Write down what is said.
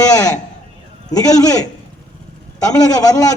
நிகழ்வு தமிழக வரலாற்று.